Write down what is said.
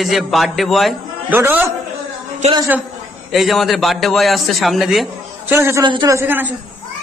এই যে birthday boy Dodo, চলে আসো। এই যে আমাদের বার্থডে বয় আসছে সামনে দিয়ে, চলে আসো চলে আসো চলে আসো, এখানে আসো।